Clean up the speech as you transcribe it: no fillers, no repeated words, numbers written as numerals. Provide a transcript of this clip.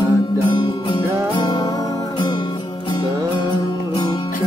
Dan mudah terluka.